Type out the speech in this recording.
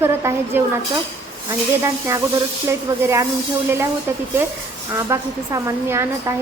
करत आहे जेवणाचं. आणि वेदांतने अगोदरच प्लेट वगैरे आणून ठेवलेल्या होत्या तिथे. बाकीचं सामान मी आणत आहे.